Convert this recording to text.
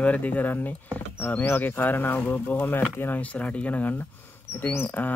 නිවැරදි කරන්නේ, මේ වගේ කාරණා බොහොමයක් තියෙනවා ඉස්සරහට ඉගෙන ගන්න. ඉතින්.